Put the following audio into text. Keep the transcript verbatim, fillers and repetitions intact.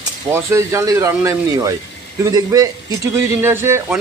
Process জানলে রান্না এমনি হয়। তুমি দেখবে কিছু কিছু জিনিস আছে অনেক।